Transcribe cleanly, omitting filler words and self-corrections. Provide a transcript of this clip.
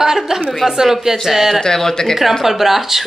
Guarda, mi fa solo piacere. Cioè, tutte le volte che un crampo al braccio.